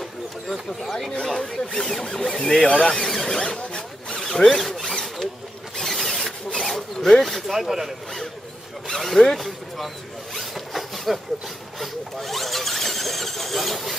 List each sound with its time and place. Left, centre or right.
0.5 s speech: centre
3.3 s zipper: left
4.2 s zipper: centre
8.8 s speech: centre
10.3 s zipper: centre
11.8 s squeal: centre